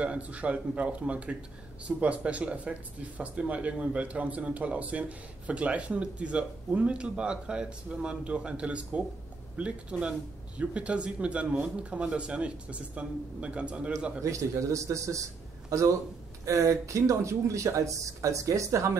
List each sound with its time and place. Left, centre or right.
0.0 s speech: centre
14.2 s speech: right